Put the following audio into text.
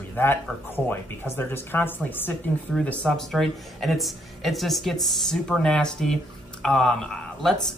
That or koi, because they're just constantly sifting through the substrate, and it just gets super nasty. Let's